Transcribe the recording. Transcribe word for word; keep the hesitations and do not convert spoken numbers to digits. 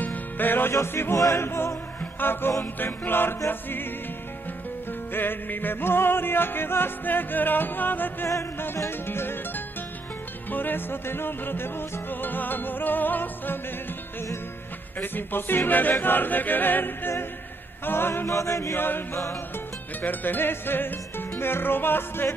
Pero yo sí vuelvo a contemplarte así. En mi memoria quedaste grabada eternamente. Por eso te nombro, te busco amorosamente. Es imposible dejar de quererte, alma de mi alma. Me perteneces, me robaste.